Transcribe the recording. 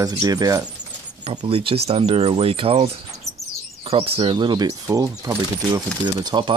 Those would be about probably just under a week old. Crops are a little bit full, probably could do with a bit of a top up.